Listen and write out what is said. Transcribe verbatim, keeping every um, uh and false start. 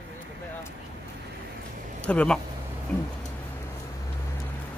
特别棒。